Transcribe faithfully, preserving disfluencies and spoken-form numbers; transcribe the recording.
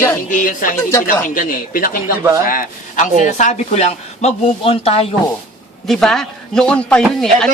Hindi yun sa hindi Nandiyan ka. pinakinggan eh. Pinakinggan ko Diba? siya. Ang Oh. sinasabi ko lang, mag-move on tayo. 'Di ba? Noon pa yun eh. Ano